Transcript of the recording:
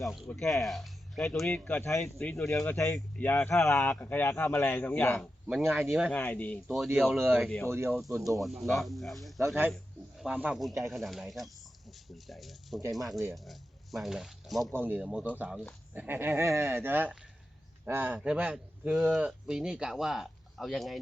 ก็แค่ใช้ตัวนี้ก็ใช้ตัวนี้ตัวเดียวก็ใช้ยาฆ่ารากับยาฆ่าแมลงสองอย่าง มันง่ายดีไหม ง่ายดี ตัวเดียวเลย ตัวเดียว ตัวเดียวตัวโดดเนาะ ครับ เราใช้ความภาคภูมิใจขนาดไหนครับ ภูมิใจนะ ภูมิใจมากเลยอะมากนะมองกล้องนี่นะมองสาวๆเนี่ย ใช่ไหมใช่ไหมคือปีนี้กะว่าเอายังไง